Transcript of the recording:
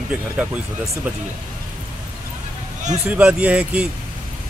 उनके घर का कोई सदस्य बच गया। दूसरी बात यह है कि